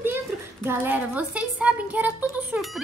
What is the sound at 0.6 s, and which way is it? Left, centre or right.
A woman's voice, centre.